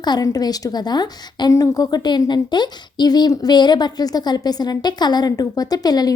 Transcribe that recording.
Current waste కదా. And ఇంకొకటి ఏంటంటే ఇవి వేరే బట్టలతో కలిపేసానంటే కలర్ అంటుకుపోతే పిల్లలు.